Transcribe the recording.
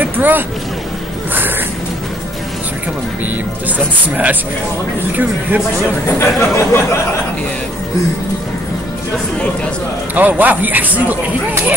Bruh! It's become a meme, just on Smash. You can hit, bruh. Yeah. Hopefully it doesn't. Oh wow, he actually hit.